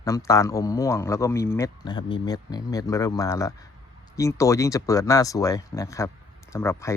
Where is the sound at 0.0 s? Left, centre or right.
Centre.